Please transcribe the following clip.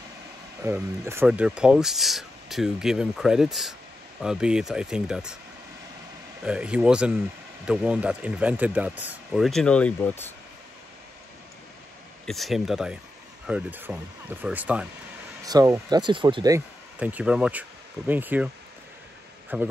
further posts to give him credit, albeit I think that he wasn't the one that invented that originally, but it's him that I heard it from the first time. So that's it for today. Thank you very much for being here. Have a